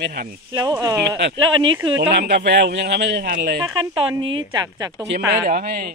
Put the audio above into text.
ไม่ทัน แล้วอันนี้คือ ผม ต้อง ทำกาแฟผมยังทำไม่ได้ทันเลย ถ้าขั้นตอนนี้จากตรง ชิมไหม ตาก เดี๋ยวให้